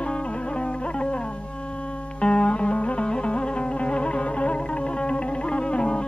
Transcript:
(no speech)